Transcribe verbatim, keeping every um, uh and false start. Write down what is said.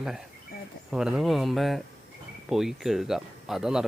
അല്ലേ? ഇവിടുന്ന് പോകുമ്പോൾ പോയി കഴുകാം, അതാ.